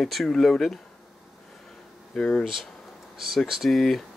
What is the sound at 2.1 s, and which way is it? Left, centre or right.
Speech, centre.